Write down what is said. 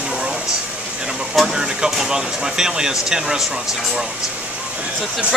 New Orleans, and I'm a partner in a couple of others. My family has 10 restaurants in New Orleans. So it's a